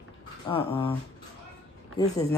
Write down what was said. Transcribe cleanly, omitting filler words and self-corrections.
Uh-uh. This is not.